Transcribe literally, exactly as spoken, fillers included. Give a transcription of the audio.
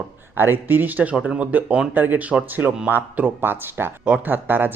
আর এই তিরিশটা শটের মধ্যে on target shot ছিল মাত্র পাঁচটা, অর্থাৎ তারা।